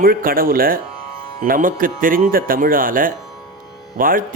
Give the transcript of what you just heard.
தமிழ் கடவுளை நமக்கு தெரிந்த தமிழால் வாழ்த்தி.